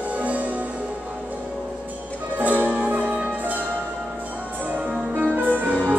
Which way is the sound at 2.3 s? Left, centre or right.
Right.